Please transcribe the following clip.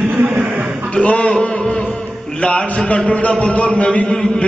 تے اوہ لاٹ سکٹر دا پتر، میں وی کوئی۔